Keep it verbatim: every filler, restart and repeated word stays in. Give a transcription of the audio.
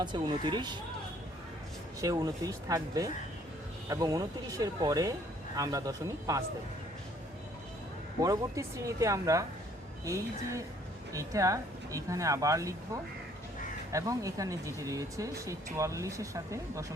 আছে উনতিরিশ, সে উনতিরিশ থাকবে এবং উনতিরিশের পরে আমরা দশমিক পাঁচ দেব। পরবর্তী শ্রেণীতে আমরা এই যে এটা এখানে আবার লিখব এবং এখানে যেটি রয়েছে সেই চুয়াল্লিশের সাথে দশমিক।